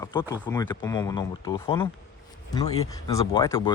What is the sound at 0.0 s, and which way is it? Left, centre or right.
Speech, centre.